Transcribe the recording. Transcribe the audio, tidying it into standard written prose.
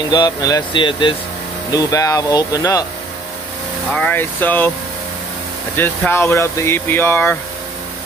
Up and let's see if this new valve open up. All right, so I just powered up the EPR.